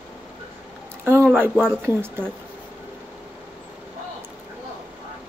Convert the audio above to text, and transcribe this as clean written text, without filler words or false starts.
I don't like water cornstarch.